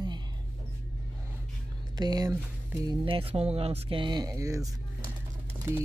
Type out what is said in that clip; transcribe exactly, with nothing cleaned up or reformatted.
Then the next one we're gonna scan is the